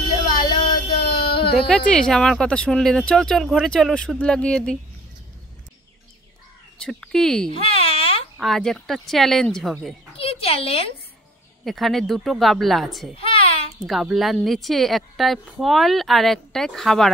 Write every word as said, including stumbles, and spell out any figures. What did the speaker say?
ভালো হতো। দেখেছিস, আমার কথা শুনলি না। চল চল ঘরে চল, ওষুধ লাগিয়ে দি। ছুটকি, হ্যাঁ, আজ একটা চ্যালেঞ্জ হবে। কি চ্যালেঞ্জ? এখানে দুটো গাবলা আছে। হ্যাঁ। গাবলার নিচে একটায় ফল আর একটায় খাবার।